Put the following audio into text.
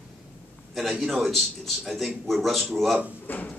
And, you know, it's I think where Russ grew up,